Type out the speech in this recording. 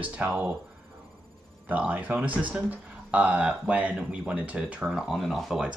Just tell the iPhone assistant when we wanted to turn on and off the lights.